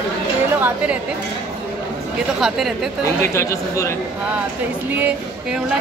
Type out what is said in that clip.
तो ये लोग आते रहते, ये तो खाते रहते, तो इनके चाचा ससुर हैं। हाँ, तो इसलिए फिर बोला।